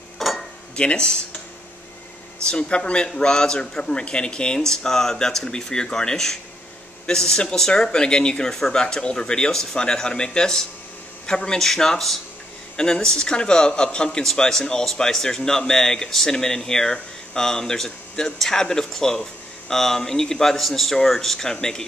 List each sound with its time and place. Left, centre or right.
0.2 s cutlery: centre
0.7 s speech: centre
2.4 s speech: centre